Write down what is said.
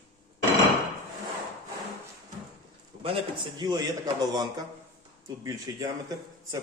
У мене під це діло є така болванка. Тут більший діаметр. Це